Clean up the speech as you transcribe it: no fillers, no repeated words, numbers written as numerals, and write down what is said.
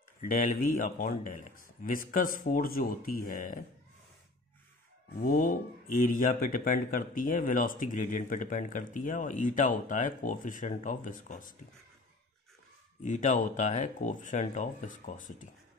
Del V upon del x. Viscous force जो होती है वो एरिया पे डिपेंड करती है, वेलोसिटी ग्रेडियंट पे डिपेंड करती है, और ईटा होता है coefficient of viscosity, ईटा होता है coefficient of viscosity.